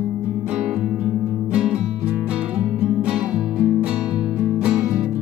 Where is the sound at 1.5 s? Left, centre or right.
Centre.